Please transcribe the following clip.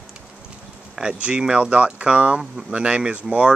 @gmail.com. My name is